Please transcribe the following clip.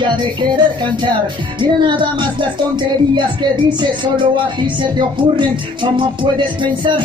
De querer cantar. Mira nada más las tonterías que dices, solo a ti se te ocurren. ¿Cómo puedes pensar?